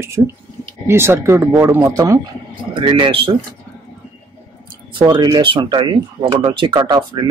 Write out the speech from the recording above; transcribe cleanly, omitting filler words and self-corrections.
ఈ circuit board మొత్తం relays, 4 relays ఉంటాయి. ఒకటి వచ్చి cut off relay.